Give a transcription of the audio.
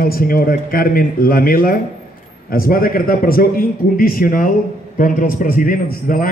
Senyora Carmen Lamela, es va decretar presó incondicional contra els presidents de